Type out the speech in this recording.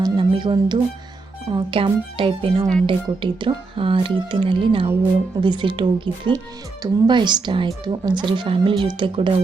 ನಮಗೊಂದು camp type ಏನೋ one day ಕೊಟ್ಟಿದ್ದರು. ಆ ರೀತಿಯಲ್ಲಿ ನಾವು ವಿಸಿಟ್ ಹೋಗಿದ್ವಿ. ತುಂಬ ಇಷ್ಟ ಆಯಿತು. ಒಂದ್ಸರಿ ಫ್ಯಾಮಿಲಿ ಜೊತೆ ಕೂಡ.